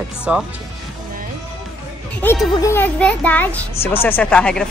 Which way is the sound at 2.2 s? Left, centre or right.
Centre.